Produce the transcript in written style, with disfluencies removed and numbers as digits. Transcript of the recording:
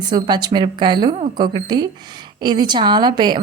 పచ్చిమిరపకాయలు ఒక్కొక్కటి. ఇది చాలా.